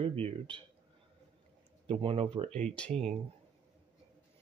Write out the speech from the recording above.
Distribute the 1 over 18.